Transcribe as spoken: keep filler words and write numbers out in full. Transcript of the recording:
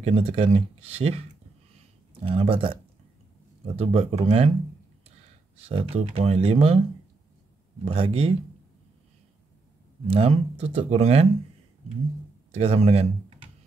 Kena tekan ni shift. Ha, nampak tak? Lepas tu buat kurungan satu perpuluhan lima bahagi enam, tutup kurungan, hmm, tekan sama dengan.